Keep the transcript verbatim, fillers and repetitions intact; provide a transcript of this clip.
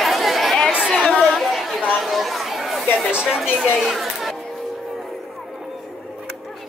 Jó reggelt kívánok, kedves vendégeink!